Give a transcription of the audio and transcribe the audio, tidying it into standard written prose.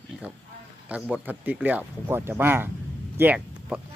นี่ครับ ตักบดพลาสติกแล้วผมก็จะมาแยก